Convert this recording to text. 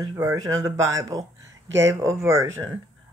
Version of the Bible gave a version.